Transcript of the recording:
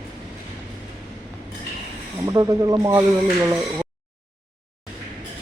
നമ്മുടെ ഇവിടെയൊക്കെയുള്ള മാളുകളിലുള്ള.